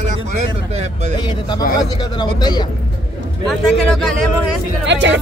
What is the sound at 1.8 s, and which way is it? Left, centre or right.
Speech, centre.